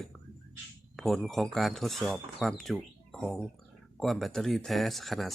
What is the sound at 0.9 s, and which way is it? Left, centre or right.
Speech, centre.